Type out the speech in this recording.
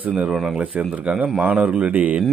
நிறுவனங்களை சேர்ந்திருக்காங்க. மாணவர்களுடைய.